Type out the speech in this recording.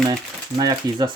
Na jakiej zasadzie.